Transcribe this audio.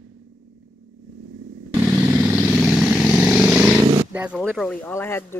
That's literally all I had to do.